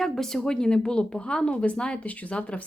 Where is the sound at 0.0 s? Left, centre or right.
Centre.